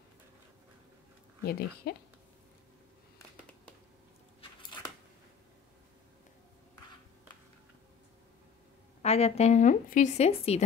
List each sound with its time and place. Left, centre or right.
1.4 s speech: left
9.0 s a woman's voice: left